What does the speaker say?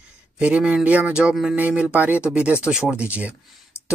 Free में India में job में नहीं मिल पा रही है तो विदेश तो छोड़ दीजिए।